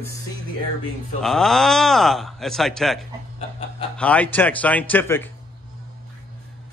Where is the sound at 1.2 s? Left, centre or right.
Centre.